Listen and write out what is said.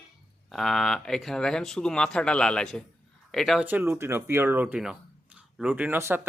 এখানে দেখেন শুধু মাথাটা লাল আছে, এটা হচ্ছে lutino, pure lutino. লুটিনোর সাথে।